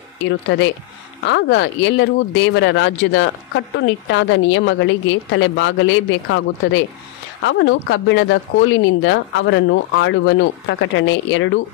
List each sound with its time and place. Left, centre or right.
0.2 s speech: left